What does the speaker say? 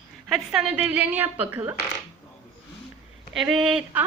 Hadi sen ödevlerini yap bakalım. Evet.